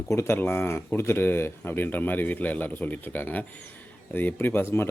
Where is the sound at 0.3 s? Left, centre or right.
Left.